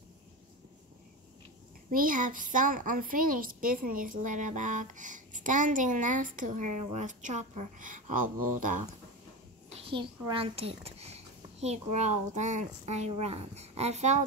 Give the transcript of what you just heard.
We have some unfinished business, Littlebug. Standing next to her was Chopper, her bulldog. He grunted. He growled, and I ran. I felt.